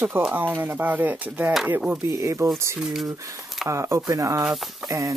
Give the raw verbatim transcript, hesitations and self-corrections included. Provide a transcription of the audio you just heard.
Element about it that it will be able to uh, open up and